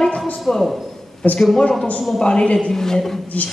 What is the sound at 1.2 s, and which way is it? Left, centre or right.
Speech, left.